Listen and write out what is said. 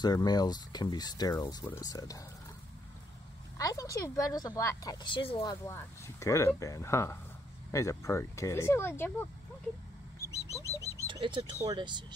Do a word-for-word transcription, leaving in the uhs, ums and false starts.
Their males can be sterile, is what it said. I think she was bred with a black cat because she's a lot of black. She could have been, huh? He's a pretty kitty. She's a like jump up. It's a tortoise.